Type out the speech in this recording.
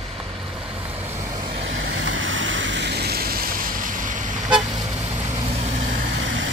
(no speech)